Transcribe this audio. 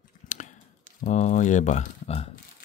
얘 봐. 아.